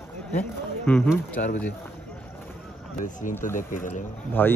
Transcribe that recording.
4 बजे। सीन तो देख के चले भाई।